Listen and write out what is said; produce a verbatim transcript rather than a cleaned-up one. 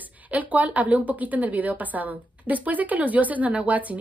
el cual hablé un poquito en el video pasado. Después de que los dioses Nanahuatzin